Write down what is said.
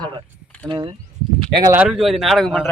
எங்கள் அருள் ஜோதி நாடகம் பண்ற.